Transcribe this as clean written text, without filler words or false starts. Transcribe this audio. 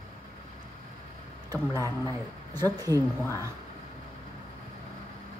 Trong làng này rất hiền hòa.